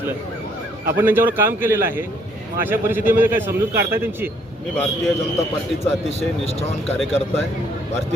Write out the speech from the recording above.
आपण त्यांच्यावर काम केलेलं आहे, मग अशा परिस्थितीमध्ये काय समजूत काढताय त्यांची? मी भारतीय जनता पार्टीचा अतिशय निष्ठावान कार्यकर्ता आहे. भारतीय.